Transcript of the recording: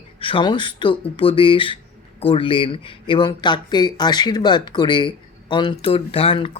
সমস্ত উপদেশ করলেন এবং তাকে আশীর্বাদ করে অন্তর্ধান।